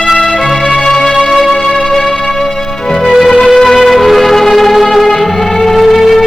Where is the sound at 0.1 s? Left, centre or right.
Centre.